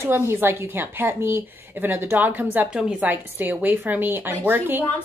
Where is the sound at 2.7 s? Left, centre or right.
Centre.